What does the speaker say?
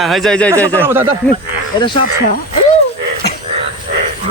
হয়েছে হয়েছে হয়েছে। এটা সব খা।